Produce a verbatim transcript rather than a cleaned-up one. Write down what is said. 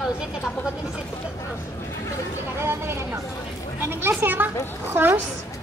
Traducir, que tampoco tiene sentido traducir. Pero explicaré de dónde viene el nombre. En inglés se llama horse.